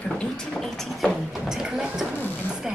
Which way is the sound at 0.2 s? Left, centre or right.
Centre.